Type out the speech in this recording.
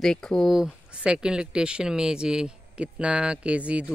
देखो second lactation में जी कितना केजी।